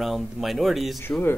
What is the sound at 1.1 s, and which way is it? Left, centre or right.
Speech, left.